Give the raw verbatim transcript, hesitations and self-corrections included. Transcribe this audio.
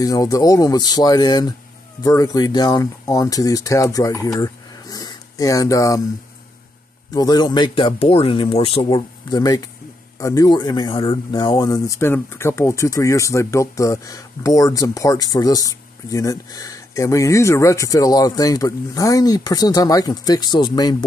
You know, the old one would slide in vertically down onto these tabs right here. And, um, well, they don't make that board anymore, so we're, they make a newer M eight hundred now, and then it's been a couple, two, three years since they built the boards and parts for this unit. And we can usually retrofit a lot of things, but ninety percent of the time I can fix those main